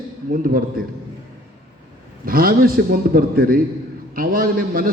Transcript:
ಮುಂದೆ ಬರ್ತೀರಿ, ಭಾವಿಸಿ ಮುಂದೆ ಬರ್ತೀರಿ. ಆವಾಗ ನಿಮ್ಮ ಮನಸ್ಸು.